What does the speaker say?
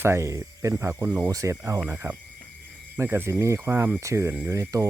ใส่เป็นผ้าขนหนูเศษเอานะครับ มันก็สิมีความชื้นอยู่ในโต